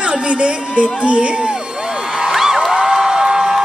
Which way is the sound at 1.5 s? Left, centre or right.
Centre.